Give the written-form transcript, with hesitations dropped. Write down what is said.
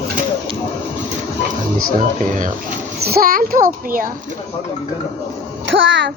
Annesi ne yapıyor ya? Soğan topluyor. Soğan.